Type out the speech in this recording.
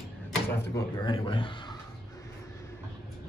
So I have to go up there anyway.